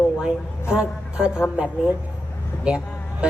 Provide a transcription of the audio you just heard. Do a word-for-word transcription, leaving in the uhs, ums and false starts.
ไว้ ถ้าถ้าทำแบบนี้ เนี่ย